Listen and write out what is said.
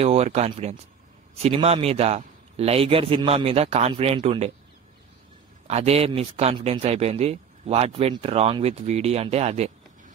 Over confidence. Cinema మీద, లైగర్ cinema మీద confident ఉండే, అదే మిస్ కాన్ఫిడెన్స్ అయిపోయింది. What went wrong with VD అంటే అదే.